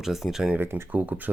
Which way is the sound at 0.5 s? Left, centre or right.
Right.